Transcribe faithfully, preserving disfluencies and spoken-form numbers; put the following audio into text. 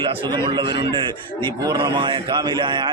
അസുഖമുള്ളവരുണ്ട്. നീ പൂർണ്ണമായ കാമിലായ.